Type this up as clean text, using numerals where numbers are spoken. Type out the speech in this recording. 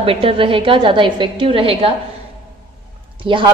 Better रहेगा, ज़्यादा effective रहेगा। यहाँ।